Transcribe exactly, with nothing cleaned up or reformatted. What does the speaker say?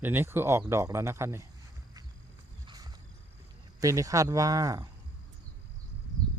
เดี๋ยวนี้คือออกดอกแล้วนะคะนี่ ปีนี้คาดว่า